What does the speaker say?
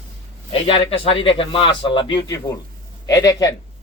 এই যে আরেকটা শাড়ি দেখেন, মাশাআল্লাহ বিউটিফুল। এই দেখেন।